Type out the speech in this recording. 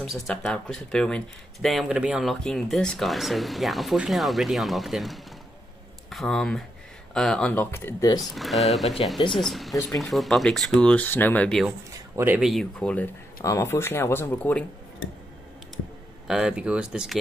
So stepped out, Chris Perelman. Today I'm gonna be unlocking this guy. So yeah, unfortunately I already unlocked him. Unlocked this. But yeah, this is the Springfield Public Schools snowmobile, whatever you call it. Unfortunately I wasn't recording because this game.